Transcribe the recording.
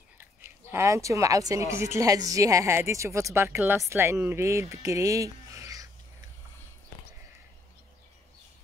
ها أنتم عاوتاني كي جيت لهاد الجهة هادي، شوفوا تبارك الله وصل على النبي البكري.